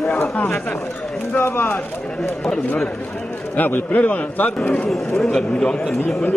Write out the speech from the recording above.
கொஞ்சம் பின்னாடி வாங்க சார். சார் இங்கே வாங்க சார், நீங்கள் கொஞ்சம்.